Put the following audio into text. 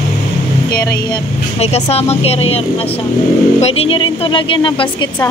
Carrier. May kasamang carrier na siya. Pwede nyo rin to lagyan ng basket sa